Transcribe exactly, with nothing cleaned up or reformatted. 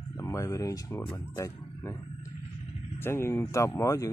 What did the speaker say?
ដើម្បីវារាងស្ងួតបន្តិចណា។ អញ្ចឹងយើងតបមកយើង។